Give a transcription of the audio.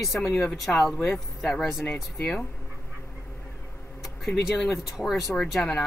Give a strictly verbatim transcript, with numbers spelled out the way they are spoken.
Someone you have a child with that resonates with you. Could be dealing with a Taurus or a Gemini.